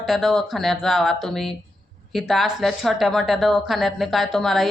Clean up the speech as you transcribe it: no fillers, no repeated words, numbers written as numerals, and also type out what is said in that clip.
मोठ्या दवाखान्यात जावा तुम्ही. इथं असल्या छोट्या मोठ्या दवाखान्यातने काय तुम्हाला.